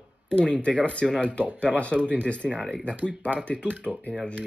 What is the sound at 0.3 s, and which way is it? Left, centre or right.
Speech, left.